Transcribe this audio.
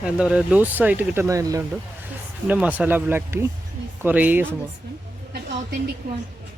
എന്താ പറയുക, ലൂസായിട്ട് കിട്ടുന്നതെല്ലാം ഉണ്ട്. പിന്നെ മസാല ബ്ലാക്ക് ടീ, കുറേ സംഭവം. But authentic one.